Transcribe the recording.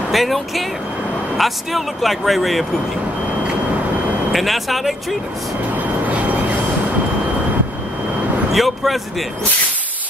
They don't care. I still look like Ray Ray and Pookie. And that's how they treat us. Your president.